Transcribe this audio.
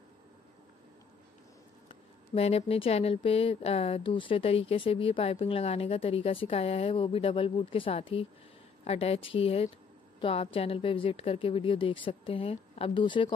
मैंने अपने चैनल पे दूसरे तरीके से भी ये पाइपिंग लगाने का तरीका सिखाया है, वो भी डबल बूट के साथ ही अटैच की है, तो आप चैनल पे विज़िट करके वीडियो देख सकते हैं। अब दूसरे।